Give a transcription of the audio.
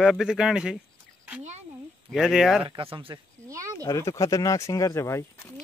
अभी तो गाने चाहिए गए थे यार कसम से। अरे तो खतरनाक सिंगर है भाई।